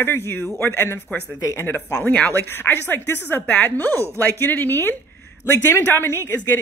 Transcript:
Either you or, and then of course they ended up falling out. Like, I just like, this is a bad move. Like, you know what I mean? Like, Damon Dominique is